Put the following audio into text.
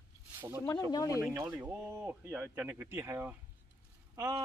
Chúng mình nhỏ li. Nhỏ li ô, giờ cho nên cứ đi hay à.